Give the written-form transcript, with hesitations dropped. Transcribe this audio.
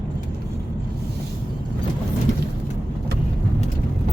(no speech)